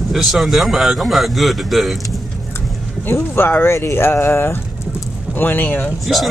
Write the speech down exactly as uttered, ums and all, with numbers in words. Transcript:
It's Sunday. I'm gonna act, I'm gonna act good today. You've already uh went in. So. You see.